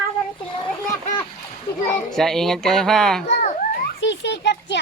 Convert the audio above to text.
Siya, ingat kayo ha. Sisikat siya.